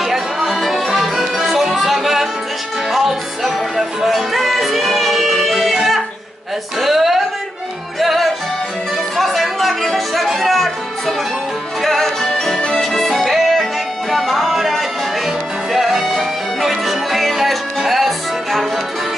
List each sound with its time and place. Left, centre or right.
0.0 s music: centre
6.8 s speech: centre
8.0 s music: centre
12.9 s music: centre